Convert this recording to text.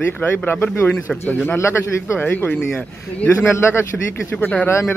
एक राई बराबर भी हो ही नहीं सकता जो ना, अल्लाह का शरीक तो है ही कोई नहीं है। जिसने अल्लाह का शरीक किसी को ठहराया, मेरा।